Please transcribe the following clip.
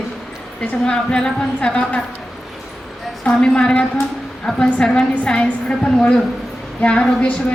त्याच्यामुळे आपल्याला पण चालावं लागतं. स्वामी मार्गातून आपण सर्वांनी सायन्सकडे पण वळून या आरोग्य शिबिर.